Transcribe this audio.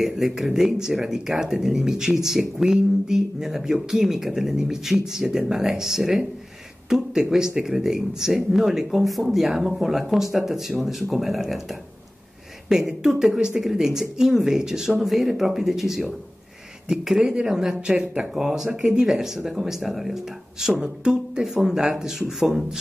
Le credenze radicate nelle inimicizie, quindi nella biochimica delle inimicizie e del malessere, tutte queste credenze noi le confondiamo con la constatazione su com'è la realtà. Bene, tutte queste credenze invece sono vere e proprie decisioni di credere a una certa cosa che è diversa da come sta la realtà. Sono tutte fondate su